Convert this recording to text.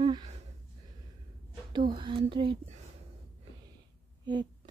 200.